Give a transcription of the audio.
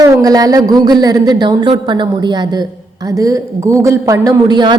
உங்களால் கூகுள்ல இருந்து டவுன்லோட் பண்ண முடியாது. அது கூகுள் பண்ண முடியாத.